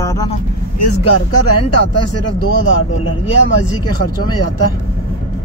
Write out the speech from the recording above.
रहा ना, इस घर का रेंट आता है सिर्फ $2000, ये मस्जिद के खर्चों में जाता है।